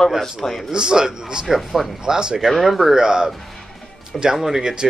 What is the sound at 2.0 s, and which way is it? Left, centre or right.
Speech, right.